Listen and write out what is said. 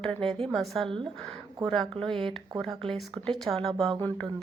అనేది మసాలాలు కూరాకులో కూరాకులు వేసుకుంటే చాలా బాగుంటుంది.